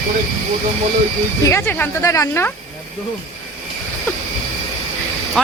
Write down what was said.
ঠিক আছে শান্তদা রান্না? একদম।